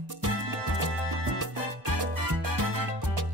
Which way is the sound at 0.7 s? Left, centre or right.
Right.